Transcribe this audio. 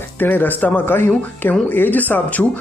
તેણે રસ્તામાં કહ્યું કે હું એ જ સાપ છું.